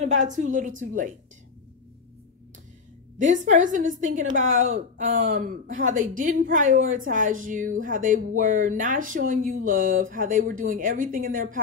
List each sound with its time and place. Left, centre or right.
0.0 s speech: right
3.2 s speech: right